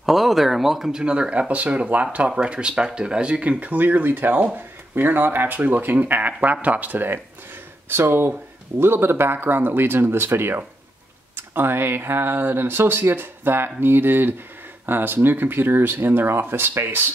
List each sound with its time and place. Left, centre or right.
0.0 s speech: centre; by 17.1 s right